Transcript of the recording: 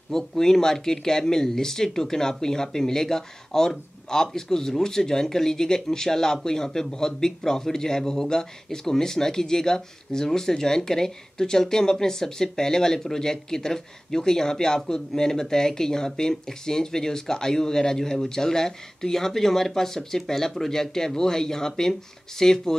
वो queen market cap में listed token आपको यहाँ पे मिलेगा और आप इसको ज़रूर से ज्वाइन कर लीजिएगा। इंशाल्लाह आपको यहाँ पे बहुत बिग प्रॉफिट जो है वो होगा, इसको मिस ना कीजिएगा, ज़रूर से ज्वाइन करें। तो चलते हैं हम अपने सबसे पहले वाले प्रोजेक्ट की तरफ, जो कि यहाँ पे आपको मैंने बताया कि यहाँ पे एक्सचेंज पे जो उसका आयु वगैरह जो है वो चल रहा है। तो यहाँ पे जो हमारे पास सबसे पहला प्रोजेक्ट है वो है यहाँ पे सेफ।